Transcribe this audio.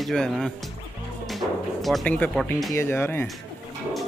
जो है ना पॉटिंग पे पॉटिंग किए जा रहे हैं।